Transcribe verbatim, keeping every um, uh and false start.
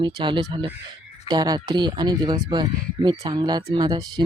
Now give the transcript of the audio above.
चालू झालं. त्या रात्री आणि दिवसभर मी चांगलाच माझा.